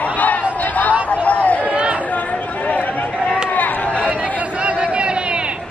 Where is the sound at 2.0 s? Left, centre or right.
Left.